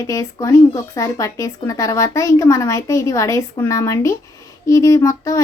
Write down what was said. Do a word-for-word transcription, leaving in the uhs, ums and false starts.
వేసుకొని ఇంకొకసారి పట్టేసుకున్న తర్వాత ఇంకా మనమైతే ఇది వడేసుకున్నామండి. ఇది మొత్తం.